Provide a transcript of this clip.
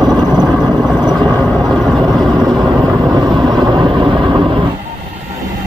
(no speech)